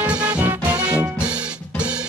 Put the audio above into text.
(no speech)